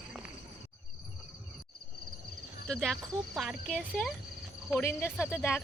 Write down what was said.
তো দেখো পার্কে এসে হরিণদের সাথে দেখা।